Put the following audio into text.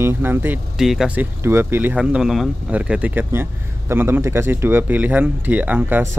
Nanti dikasih dua pilihan teman-teman harga tiketnya. Teman-teman dikasih dua pilihan di angka.